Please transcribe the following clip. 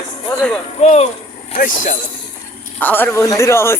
আমার বন্ধুর অবস্থা।